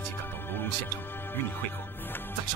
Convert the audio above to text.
即赶到卢龙县城与你会合，再上。